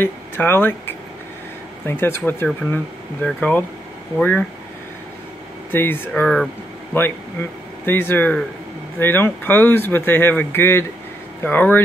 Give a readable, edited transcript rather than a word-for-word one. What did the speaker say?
Tilic. I think that's what they're called. Warrior. These are like, they don't pose, but they have a good, they're already